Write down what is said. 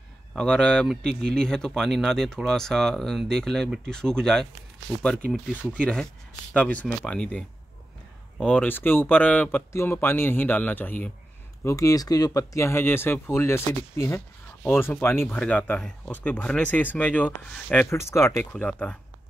अगर मिट्टी गीली है तो पानी ना दें, थोड़ा सा देख लें मिट्टी सूख जाए, ऊपर की मिट्टी सूखी रहे तब इसमें पानी दें। और इसके ऊपर पत्तियों में पानी नहीं डालना चाहिए, क्योंकि इसकी जो पत्तियां हैं जैसे फूल जैसी दिखती हैं और उसमें पानी भर जाता है। उसके भरने से इसमें जो एफिड्स का अटैक हो जाता है।